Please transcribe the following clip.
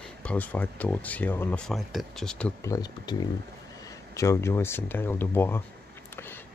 Post-fight thoughts here on the fight that just took place between Joe Joyce and Daniel Dubois.